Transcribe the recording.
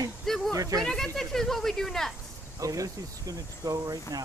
The winner gets to choose what we do next. Okay, Lucy's going to go right now.